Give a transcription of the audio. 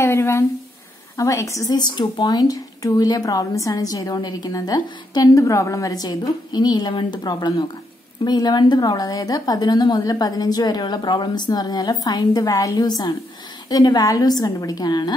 Everyone. അപ്പോൾ exercise 2.2-ലെ problems ആണ് ചെയ്തുകൊണ്ടിരിക്കുന്നത്. 10th problem വരെ ചെയ്തു. ഇനി 11th problem നോക്കാം. അപ്പോൾ 11th problem, അതായത് 11 മുതൽ 15 വരെയുള്ള പ്രോബ്ലംസ് എന്ന് പറഞ്ഞാൽ find the values ആണ്. ഇതിന്റെ വാല്യൂസ് കണ്ടുപിടിക്കാനാണ്.